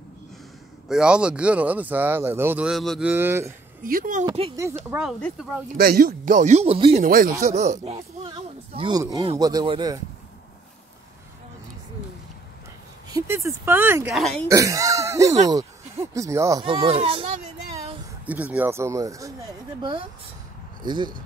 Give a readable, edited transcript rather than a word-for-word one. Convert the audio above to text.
They all look good on the other side. Like, those the look good. You the one who picked this row. This the row you Man, you no, you were leading the way, so shut up. That's one I want to start. You, ooh, what that right there? This is fun, guys. You gonna piss me off so much. I love it now. You piss me off so much. What is that? Is it bugs? Is it?